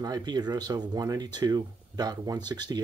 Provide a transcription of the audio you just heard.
An IP address of 192.168.